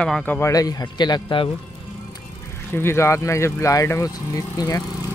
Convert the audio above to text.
वहाँ का बड़ा ही हटके लगता है वो, क्योंकि रात में जब लाइट है वो दिखती हैं।